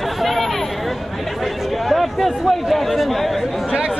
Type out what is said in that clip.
Back this way, Jackson. Jackson.